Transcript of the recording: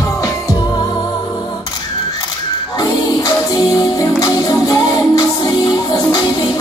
We go deep and we don't get no sleep, 'cause we be.